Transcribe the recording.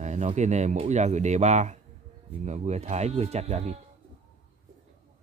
Đấy, nó cái này mẫu ra gửi đề ba, nhưng mà vừa thái vừa chặt gà vịt.